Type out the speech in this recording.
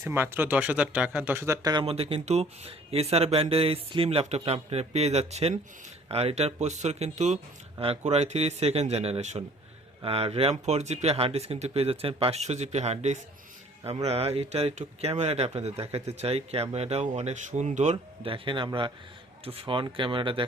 মাত্র 10,000 টাকা। 10,000 টাকার মধ্যে কিন্তু এসার ব্র্যান্ডের এই স্লিম ল্যাপটপটা আপনারা পেয়ে যাচ্ছেন। আর এটার প্রসেসর কিন্তু core i3 second generation, আর RAM 4 GB, hard disk কিন্তু পেয়ে যাচ্ছেন 500 GB hard disk. আমরা এটা একটু ক্যামেরাটা আপনাদের দেখাতে চাই। ক্যামেরাটাও অনেক সুন্দর। দেখেন, আমরা একটু ফ্রন্ট ক্যামেরাটা।